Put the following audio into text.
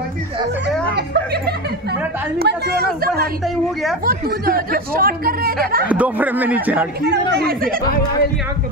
मेरा टाइमिंग कैसे हो ना, ऊपर हैंग टाइम हो गया। वो तू जो शॉर्ट कर रहे थे ना, दो फ्रेम में नीचे आ गया।